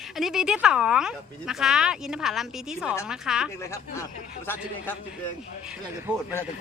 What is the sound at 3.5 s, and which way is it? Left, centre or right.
Speech, centre.